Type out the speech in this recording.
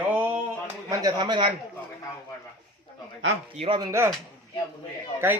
มันจะทำไม่ทัน เอาอีกรอบหนึ่งเด้อ ไก่